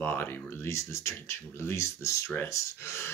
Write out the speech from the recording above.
Body, release the tension, release the stress.